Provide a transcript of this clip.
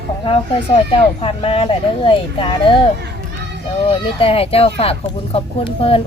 ของเฮาเคยซอยเจ้าผ่านมาได้เด้อเอ้ยกาเด้อ โดยมีแต่ให้เจ้าฝากขอบคุญขอบคุณเพิ่น.